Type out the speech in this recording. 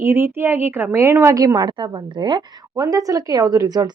ಈ ರೀತಿಯಾಗಿ ಕ್ರಮೇಣವಾಗಿ ಮಾಡ್ತಾ ಬಂದರೆ ಒಂದೇ ಸಲಕ್ಕೆ ಯಾವುದು ರಿಸಲ್ಟ್.